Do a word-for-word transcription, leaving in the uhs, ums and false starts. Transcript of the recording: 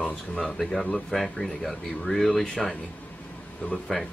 Come out. They gotta look factory and they gotta be really shiny to look factory.